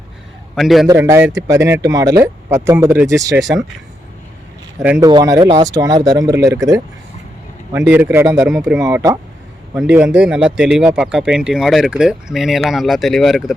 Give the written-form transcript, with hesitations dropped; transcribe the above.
வண்டி வந்து 2018 model, 19 registration, ரெண்டு owner, last owner தருமபுரியில் இருக்குது. வண்டி இருக்கிற இடம் தருமபுரி மாவட்டம். வண்டி வந்து நல்லா தெளிவாக பக்கா பெயிண்டிங்கோடு இருக்குது. மேனியெல்லாம் நல்லா தெளிவாக இருக்குது.